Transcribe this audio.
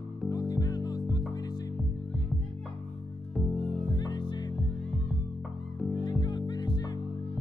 Knock him out, Loz. Finish him. Finish him. Keep going, finish him.